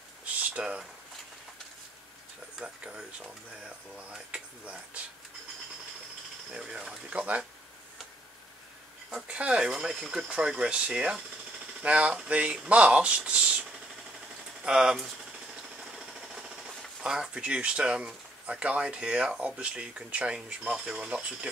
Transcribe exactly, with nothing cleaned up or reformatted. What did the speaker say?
stern. So that goes on there like that. There we are. Have you got that? Okay, we're making good progress here. Now the masts, um, I have produced um, a guide here. Obviously you can change masts. There are lots of different